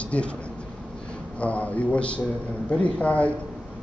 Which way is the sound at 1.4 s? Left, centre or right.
Left.